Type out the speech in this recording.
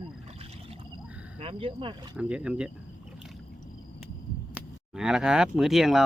น้ำเยอะมาก น้ำเยอะน้ำเยอะ มาแล้วครับ มื้อเที่ยงเรา